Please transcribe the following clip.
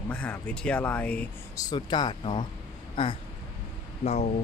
มหาวิทยาลัยสตุตการ์ดเนาะอ่ะ เรา